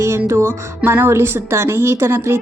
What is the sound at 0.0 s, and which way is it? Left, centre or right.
Music, right.